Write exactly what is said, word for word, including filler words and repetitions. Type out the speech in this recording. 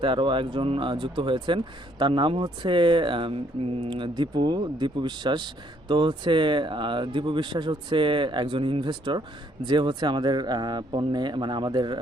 আরও একজন আহ, যুক্ত হয়েছেন, তার নাম হচ্ছে আম, উম, দীপু দীপু বিশ্বাস। তো হচ্ছে আহ, দীপু বিশ্বাস হচ্ছে একজন ইনভেস্টর, যে হচ্ছে আমাদের আহ, পণ্যে মানে আমাদের।